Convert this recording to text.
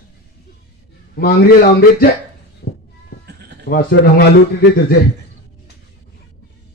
Mangri lam rit che. Pastor hong a lut rit che.